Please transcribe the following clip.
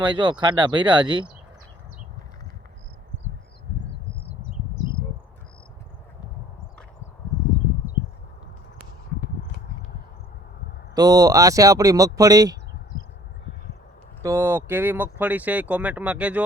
જો ખાડા ભર્યા હજી. તો આ છે આપણી મગફળી. તો કેવી મગફળી છે એ કોમેન્ટમાં કહેજો.